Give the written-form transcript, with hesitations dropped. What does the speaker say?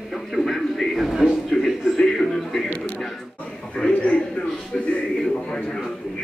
Dr. Ramsey has brought to his position as Bishop of Durham and always starts the day in Althorp Castle.